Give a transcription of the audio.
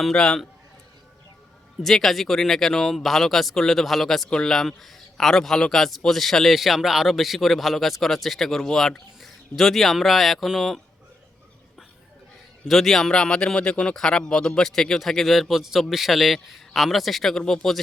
আমরা যে কাজই করি না কেন, ভালো কাজ করলে তো ভালো কাজ করলাম, আরও ভালো কাজ 25 সালে এসে আমরা আরও বেশি করে ভালো কাজ করার চেষ্টা করব। আর যদি আমরা আমাদের মধ্যে কোনো খারাপ বদভ্যাস থেকেও থাকে 2024 সালে, আমরা চেষ্টা করব 25।